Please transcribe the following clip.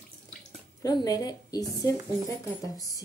რომ მერე ისევ უნდა გადავსიო.